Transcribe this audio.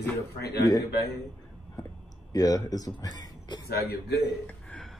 Is it a prank that I give bad head? Yeah, it's a prank. So I give good.